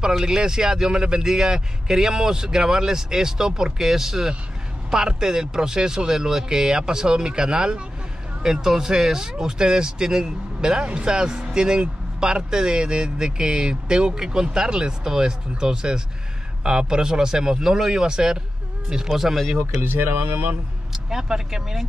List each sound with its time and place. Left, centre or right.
0.2 s a man's voice: centre
19.8 s speech: right
20.9 s speech: centre